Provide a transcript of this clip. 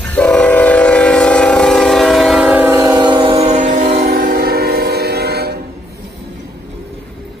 (no speech)